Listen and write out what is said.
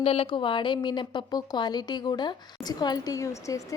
ఉండలకు వాడే మినపప్పు క్వాలిటీ కూడా మంచి క్వాలిటీ యూస్ చేస్తే.